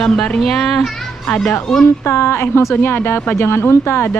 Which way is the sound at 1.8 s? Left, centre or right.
Left.